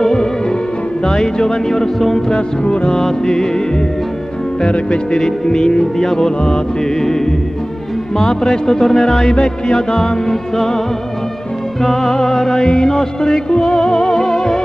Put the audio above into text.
Dai giovani or son trascurati per questi ritmi indiavolati, ma presto tornerai vecchia danza, cara ai nostri cuori.